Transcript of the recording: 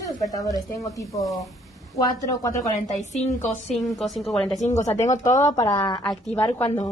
Despertadores, tengo tipo 4, 4:45, 5, 5:45, o sea, tengo todo para activar cuando